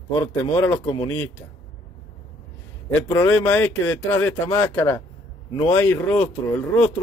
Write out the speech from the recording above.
Por temor a los comunistas. El problema es que detrás de esta máscara no hay rostro. El rostro